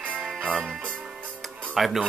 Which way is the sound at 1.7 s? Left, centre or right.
Centre.